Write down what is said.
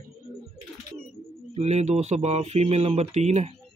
ले दोस्तों बाप, फीमेल नंबर 3 है।